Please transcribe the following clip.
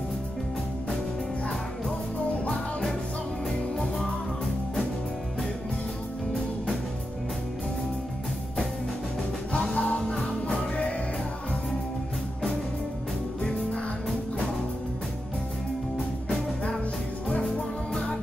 I don't know why I let some mean woman make me a fool. Took all my money, with my new car. Now she's with one of my